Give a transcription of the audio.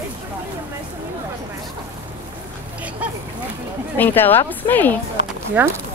Viņi tev apsmēja? Jā.